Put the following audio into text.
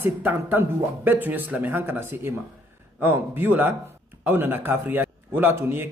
Se 10, 15, a bɛɛ tun ye silamɛ han kana se e ma. Bi o la, aw nana kafiriya o la tun ye.